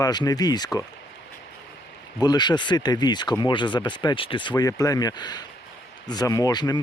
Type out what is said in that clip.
Військо. Бо лише сите військо може забезпечити своє плем'я заможним.